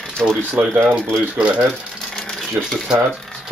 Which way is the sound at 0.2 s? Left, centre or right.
Centre.